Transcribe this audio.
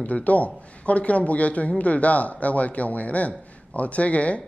들도 커리큘럼 보기가 좀 힘들다라고 할 경우에는 제게